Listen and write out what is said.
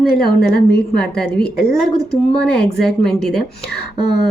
ಮೇಲೆ ಅವ್ರನ್ನೆಲ್ಲ ಮೀಟ್ ಮಾಡ್ತಾ ಇದ್ವಿ. ಎಲ್ಲರಿಗೂ ತುಂಬಾ ಎಕ್ಸೈಟ್ಮೆಂಟ್ ಇದೆ.